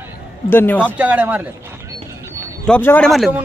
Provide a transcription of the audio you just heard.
धन्यवाद. टॉपच्या गाड्या मारल्या. टॉपच्या गाड्या मारल्या.